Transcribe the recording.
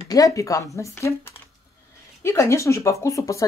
Для пикантности. И, конечно же, по вкусу посолить.